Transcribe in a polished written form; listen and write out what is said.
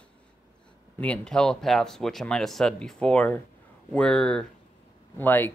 The Intellipaths, which I might have said before, were like